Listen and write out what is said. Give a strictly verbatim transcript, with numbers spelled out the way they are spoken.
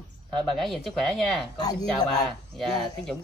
Thôi bà gái gìn sức khỏe nha. Con xin chào bà. Và Tiến Dũng.